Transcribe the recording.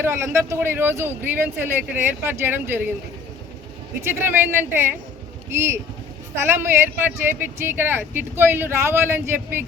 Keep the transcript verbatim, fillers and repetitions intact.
వాళ్ళందరితో కూడా ఈరోజు గ్రీవెన్స్ ఇక్కడ ఏర్పాటు చేయడం జరిగింది. విచిత్రం ఏంటంటే, ఈ స్థలం ఏర్పాటు చేపించి ఇక్కడ టిడ్కో ఇల్లు రావాలని చెప్పి.